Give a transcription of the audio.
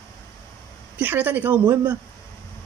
في حاجة تانية كمان مهمة.